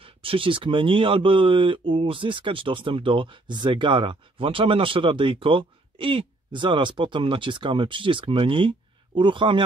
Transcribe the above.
Przycisk menu, aby uzyskać dostęp do zegara. Włączamy nasze radyjko i zaraz potem naciskamy przycisk menu. Uruchamia.